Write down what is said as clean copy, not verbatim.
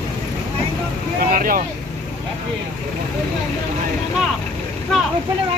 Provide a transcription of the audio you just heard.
Mas Aryo.